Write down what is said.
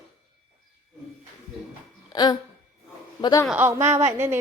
เออ บ่ต้องเอาออกมา ไว้ในนี้